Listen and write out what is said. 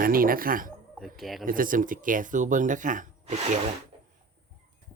อันนี้นะคะ เดี๋ยวแกะกัน เดี๋ยวจะเสริมจะแกะสู้เบิ้งนะค่ะไปแกะละ